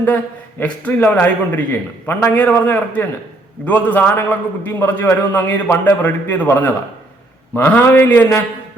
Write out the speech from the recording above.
Extreme level ആയിക്കൊണ്ടിരിക്കുകയാണ്. പണ്ട് അങ്ങേര് പറഞ്ഞ കറക്റ്റ് തന്നെ. ഇതുപോലത്തെ സാധനങ്ങളൊക്കെ കുറ്റിയും പറിച്ച് വരുമെന്ന് അങ്ങേര് പണ്ടേ പ്രെഡിക്റ്റ് ചെയ്ത് പറഞ്ഞതാണ്. മഹാവേലി തന്നെ.